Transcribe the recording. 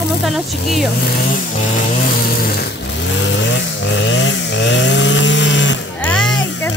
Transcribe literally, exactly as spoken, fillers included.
Cómo están los chiquillos. Ay, qué